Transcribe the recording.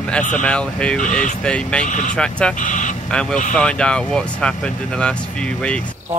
SML, who is the main contractor, and we'll find out what's happened in the last few weeks. Hi,